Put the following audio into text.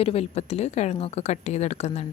ഒരു വലുപ്പത്തിൽ കിഴങ്ങൊക്കെ കട്ട് ചെയ്തെടുക്കുന്നുണ്ട്.